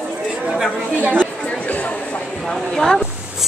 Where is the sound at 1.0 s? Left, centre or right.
Right.